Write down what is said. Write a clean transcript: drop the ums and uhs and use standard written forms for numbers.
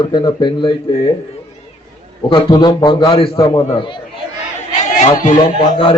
ఎవరికైనా పెళ్ళైతే ఒక తులం బంగారు ఇస్తామన్నారు. ఆ తులం బంగారు.